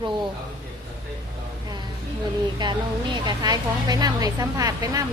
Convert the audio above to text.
โปร ค่ะมื้อนี้ก็น้องเมย์ก็ขายของไปนำให้สัมภาษณ์ไปนำ